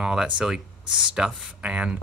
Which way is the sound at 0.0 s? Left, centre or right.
Centre.